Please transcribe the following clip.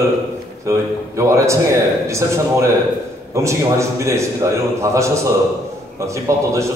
요 아래층에 리셉션 홀에 음식이 많이 준비되어 있습니다. 여러분 다 가셔서 김밥도 드실.